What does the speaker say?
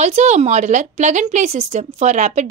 Also a modular plug-and-play system for rapid